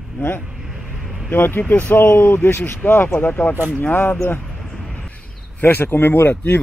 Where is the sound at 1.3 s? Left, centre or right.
Left.